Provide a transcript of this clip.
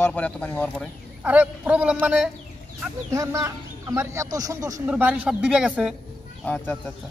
হওয়ার পরে, এত পানি হওয়ার পরে? আরে প্রবলেম মানে আপনি দেখেন না, আমার এত সুন্দর সুন্দর বাড়ি সব ডুবে গেছে। আচ্ছা আচ্ছা আচ্ছা।